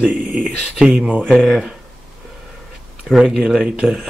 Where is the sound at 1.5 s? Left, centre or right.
Centre.